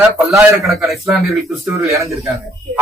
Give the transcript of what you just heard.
பல்லாயிரக்கணக்கான இஸ்லாமியர்கள் கிறிஸ்தவர்கள் இணைஞ்சிருக்காங்க.